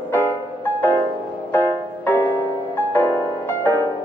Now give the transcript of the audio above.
(no speech)